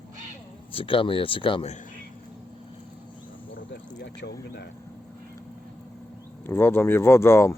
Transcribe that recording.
Cykamy je, cykamy. Mordę chuja ciągnę. Wodą je wodą.